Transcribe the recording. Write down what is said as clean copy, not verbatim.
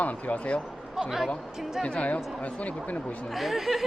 안 필요하세요? 종이 가방? 괜찮아요. 괜찮아요? 아, 손이 불편해 보이시는데?